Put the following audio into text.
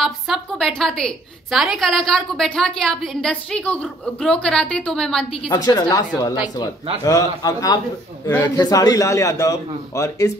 आप सबको बैठाते, सारे कलाकार को बैठा के आप इंडस्ट्री को ग्रो कराते तो मैं मानती कि अक्षरा, लास्ट सवाल, लास्ट सवाल। आप खेसारी लाल यादव और इस।